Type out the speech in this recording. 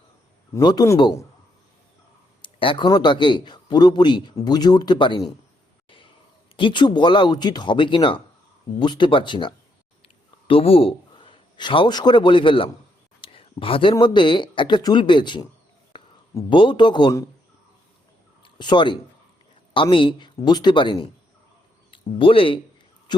নতুন বউ, এখনও তাকে পুরোপুরি বুঝে উঠতে পারিনি। কিছু বলা উচিত হবে কি না বুঝতে পারছি না। তবুও সাহস করে বলে ফেললাম, ভাতের মধ্যে একটা চুল পেয়েছি। বউ তখন, সরি, আমি বুঝতে পারিনি বলে।